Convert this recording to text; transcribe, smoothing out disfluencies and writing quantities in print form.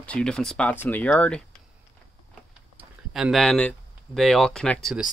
To different spots in the yard, and then they all connect to this